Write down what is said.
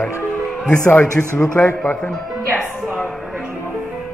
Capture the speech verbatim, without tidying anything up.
This is how it used to look like back then? Yes, this is all original.